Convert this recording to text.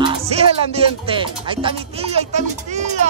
Así es el ambiente. Ahí está mi tía, ahí está mi tía.